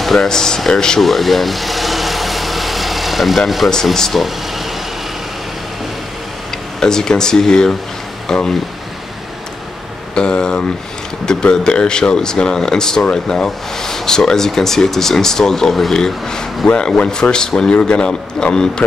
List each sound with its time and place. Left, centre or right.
0.0 s speech: centre
1.0 s vehicle: centre
3.4 s speech: centre
3.9 s speech: centre
4.2 s vehicle: centre
6.8 s speech: centre
10.1 s a sound: left
11.3 s speech: centre